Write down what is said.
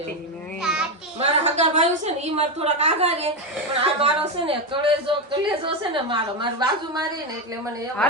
મારા હગા ભાઈ છે ને, ઈ મારે થોડાક આઘા રે, પણ આ મારો છે ને કલેજો, કલેજો છે ને મારો, મારી બાજુ મારી ને એટલે મને એમ.